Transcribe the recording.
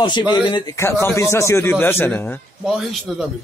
Evini kompensasiya ödəyiblər sənə? Mənə heç nə ödəməyib.